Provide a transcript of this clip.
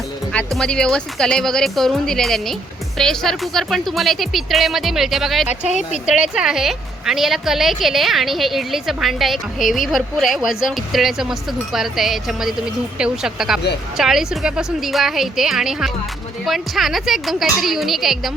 आतमध्ये व्यवस्थित कलई वगैरे करून दिले त्यांनी. प्रेशर कुकर पण तुम्हाला इथे पितळेमध्ये मिळते बघा. अच्छा, हे पितळेचं आहे आणि याला कलई केले आणि हे इडलीचं भांड आहे. हेवी भरपूर आहे वजन. पितळेचं मस्त धुपारत आहे. याच्यामध्ये तुम्ही धूप ठेवू शकता का. 40 रुपयापासून दिवा आहे इथे आणि हा पण छानच आहे एकदम, काहीतरी युनिक आहे एकदम.